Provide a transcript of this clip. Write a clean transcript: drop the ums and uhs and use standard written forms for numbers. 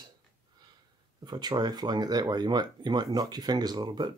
If I try flying it that way, you might knock your fingers a little bit.